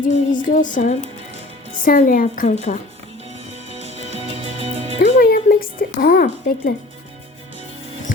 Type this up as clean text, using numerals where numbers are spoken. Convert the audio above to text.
Videoyu izliyorsan sen de yap kanka. Ama yapmak iste... Aa, bekle.